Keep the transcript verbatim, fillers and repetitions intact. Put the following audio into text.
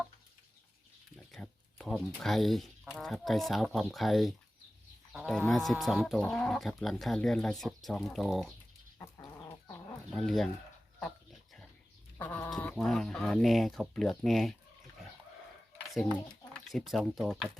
นะครับพร้อมไข่นะครับไก่สาวพร้อมไข่ ได้มา สิบสองตัวนะครับหลังคาเรือนละ สิบสองตัว มาเลี้ยง นะครับ กินหัวอาหารแน่ข้าวเปลือกแน่นะครับ ซึ่ง สิบสองตัวก็